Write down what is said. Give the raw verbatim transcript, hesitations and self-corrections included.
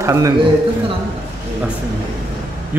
닿는 거. 네, 튼튼합니다. 맞습니다.